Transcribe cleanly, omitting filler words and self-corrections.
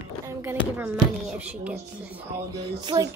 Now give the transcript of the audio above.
I'm gonna give her money if she gets this. It's like